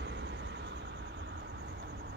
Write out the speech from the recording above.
(no speech)